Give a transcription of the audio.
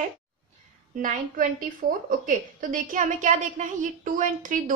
924। Okay, तो देखिए हमें क्या देखना है, ये 2 एंड 3।